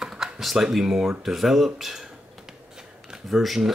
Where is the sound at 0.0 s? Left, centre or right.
Centre.